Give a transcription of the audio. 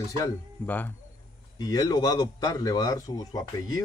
Va. Y él lo va a adoptar, le va a dar su apellido.